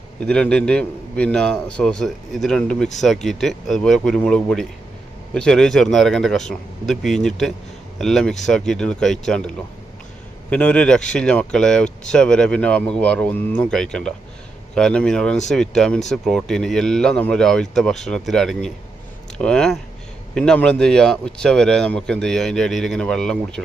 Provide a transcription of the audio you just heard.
ഇത് രണ്ടിന്റെയും പിന്നെ സോസ് ഇത് രണ്ടും മിക്സാക്കിയിട്ട് അതുപോലെ കുരുമുളക് പൊടി, ഒരു ചെറിയ ചെറുനാരങ്ങന്റെ കഷ്ണം ഇത് പിഴിഞ്ഞിട്ട് എല്ലാം മിക്സാക്കിയിട്ട് കഴിച്ചാണ്ടല്ലോ പിന്നെ ഒരു രക്ഷയില്ല മക്കളെ. ഉച്ച വരെ പിന്നെ നമുക്ക് വേറെ ഒന്നും കഴിക്കണ്ട. കാരണം minerals, vitamins, protein എല്ലാം നമ്മൾ രാവിലത്തെ ഭക്ഷണത്തിൽ അടങ്ങി. പിന്നെ നമ്മളെന്ത് ചെയ്യുക, ഉച്ച വരെ നമുക്ക് എന്ത് ചെയ്യുക, അതിന്റെ ഇടയിൽ ഇങ്ങനെ വെള്ളം കുടിച്ചു.